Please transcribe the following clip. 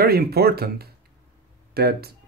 Very important that